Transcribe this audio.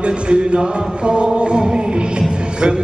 一處那方。強。